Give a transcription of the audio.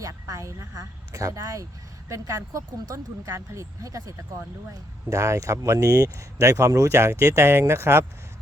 หยัดไปนะคะ ครับ จะได้เป็นการควบคุมต้นทุนการผลิตให้เกษตรกรด้วย ได้ครับวันนี้ได้ความรู้จากเจ๊แตงนะครับ